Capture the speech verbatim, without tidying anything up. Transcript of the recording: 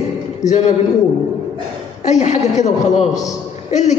زي ما بنقول، أي حاجة كده وخلاص. إيه اللي.